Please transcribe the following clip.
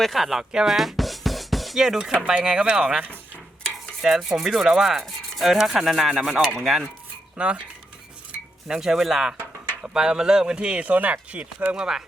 ไม่ขัดหรอกใช่ไหม เยี่ยดูขัดไปไงก็ไม่ออกนะ แต่ผมพิสูจน์แล้วว่า เออถ้าขัดนานๆนะมันออกเหมือนกันเนาะ ต้องใช้เวลา ต่อไปเรามาเริ่มกันที่โซนักฉีดเพิ่มเข้าไป